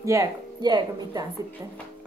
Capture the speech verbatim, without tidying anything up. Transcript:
Jääkö, jääkö mitään sitten?